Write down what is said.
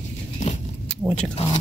What you call?